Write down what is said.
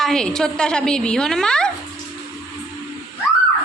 आहे छोटासा बेबी, हो ना मा?